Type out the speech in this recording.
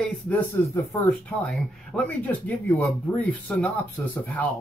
Case this is the first time, let me just give you a brief synopsis of how